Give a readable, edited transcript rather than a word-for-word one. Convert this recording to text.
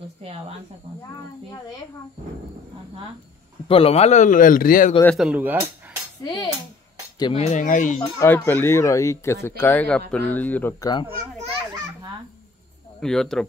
Usted avanza con su Ya deja. Ajá. Por lo malo el riesgo de este lugar. Sí. Que miren, hay peligro ahí, que se caiga, peligro acá. Ajá. Y otro.